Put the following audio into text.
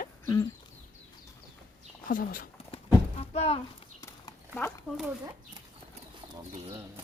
응. 벗어, 벗어. 아빠, 마스크 벗어도 돼? 마음대로 해.